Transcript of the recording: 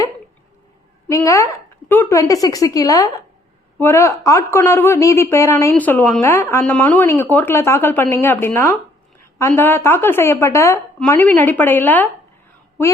நீங்கள் 226 கீழே ஒரு ஆட்கொணர்வு நீதி பேராணைன்னு சொல்லுவாங்க. அந்த மனுவை நீங்கள் கோர்ட்டில் தாக்கல் பண்ணீங்க அப்படின்னா அந்த தாக்கல் செய்யப்பட்ட மனுவின் அடிப்படையில்.